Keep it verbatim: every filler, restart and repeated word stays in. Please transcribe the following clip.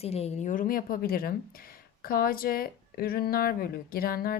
ile ilgili yorumu yapabilirim. K C ürünler bölü girenler.